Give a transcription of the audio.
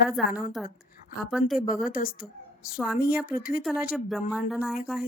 जाणवतात. आपण ते बघत असतो. स्वामी या पृथ्वीतलाचे ब्रह्मांड नायक आहेत.